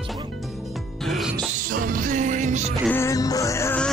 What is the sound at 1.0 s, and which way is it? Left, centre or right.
Speech, centre.